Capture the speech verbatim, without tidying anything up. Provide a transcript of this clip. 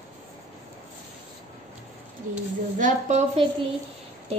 These are perfectly.